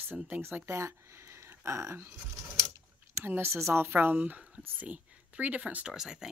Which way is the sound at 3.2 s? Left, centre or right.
Right.